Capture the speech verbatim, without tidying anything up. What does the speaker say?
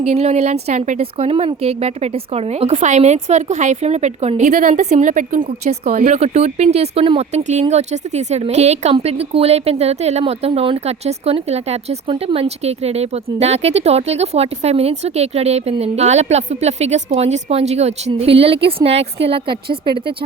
గిన్నెలోని ఇలాంటి స్టాండ్ పెట్టేసుకొని మనం కేక్ బ్యాటర్ పెట్టేసుకోవడమే. ఒక ఫైవ్ మినిట్స్ వరకు హై ఫ్లేమ్ లో పెట్టుకోండి. ఇదంతా సిమ్ లో పెట్టుకుని కుక్ చేసుకోవాలి. ఇప్పుడు ఒక టూత్ పిన్ చేసుకుని మొత్తం క్లీన్ గా వచ్చేస్తే తీసేయడమే. కేక్ కంప్లీట్ గా కూల్ అయిపోయిన తర్వాత ఇలా మొత్తం రౌండ్ కట్ చేసుకొని ఇలా ట్యాప్ చేసుకుంటే మంచి కేక్ రెడీ అయిపోతుంది. నాకైతే టోటల్ గా forty five minutes లో కేక్ రెడీ అయిపోయిందండి. చాలా ప్లఫీ ప్లఫీగా, స్పాంజీ స్పాంజీగా వచ్చింది. పిల్లలకి స్నాక్స్ కి ఇలా కట్ చేసి పెడితే.